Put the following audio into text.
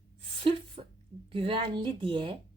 Sırf güvenli diye.